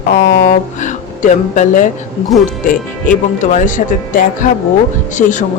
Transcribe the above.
Of টেম্পলে ঘুরতে এবং তোমাদের সাথে দেখাবো সেই সমস্ত।